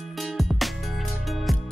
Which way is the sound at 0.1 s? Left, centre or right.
Centre.